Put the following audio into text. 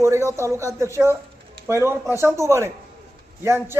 कोरेगाव तालुका अध्यक्ष पैलवान प्रशांत उबाळे यांच्या.